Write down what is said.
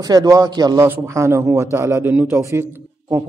Fer dwa ki Allah subhanahu wa ta'ala donn nou tawfiq.